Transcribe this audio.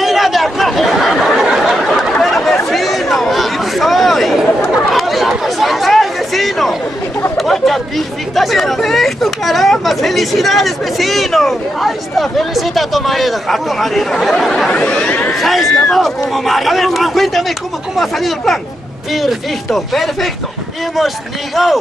Mira de acá. Pero vecino, yo soy. ¿Qué tal, vecino? Perfecto. Perfecto, caramba. Felicidades, vecino. Ahí está, felicita a tu marido. A tu marido. Se ha escapado como marido. A ver, cuéntame cómo ha salido el plan. Perfecto. Perfecto. Hemos ligado.